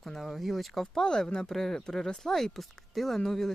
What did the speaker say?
Вона гілочка впала, і вона приросла і пустила нові.